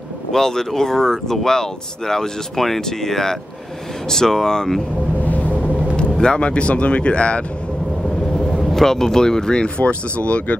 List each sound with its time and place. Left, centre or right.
0.3 s speech: centre
6.2 s speech: left
8.5 s speech: centre; by 10.6 s left